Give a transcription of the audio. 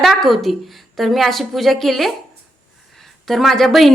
दाखवते. तर मी अशी पूजा केली. तर माझ्या बहिणी.